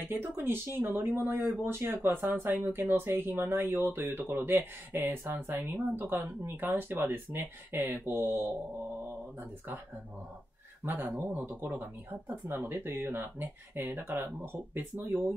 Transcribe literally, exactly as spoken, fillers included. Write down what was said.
で、特に C の乗り物酔い防止薬はさんさい向けの製品はないよというところで、えー、さんさい未満とかに関してはですね、えー、こう、何ですか、あの、まだ脳のところが未発達なのでというようなね、えー、だから別の要因